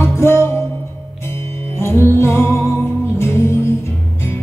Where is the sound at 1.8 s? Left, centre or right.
Left.